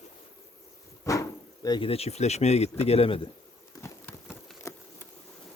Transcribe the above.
Belki de çiftleşmeye gitti, gelemedi.